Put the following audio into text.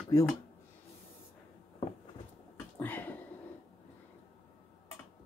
Squeal.